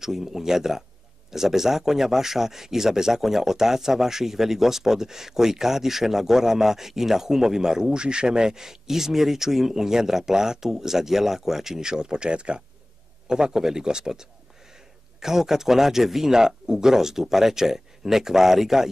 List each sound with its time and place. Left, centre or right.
0.0 s speech: centre